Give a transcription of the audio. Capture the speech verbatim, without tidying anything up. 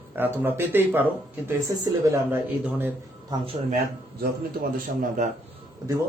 আহ, তোমরা পেতেই পারো, কিন্তু এসএসসি লেভেলে আমরা এই ধরনের ফাংশনের ম্যাথ যখনই তোমাদের সামনে আমরা দিব।